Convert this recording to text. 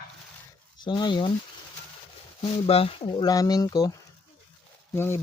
So ngayon, yung iba uulamin ko, yung iba.